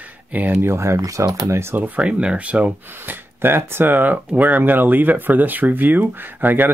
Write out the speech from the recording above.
And you'll have yourself a nice little frame there. So that's where I'm going to leave it for this review. I got to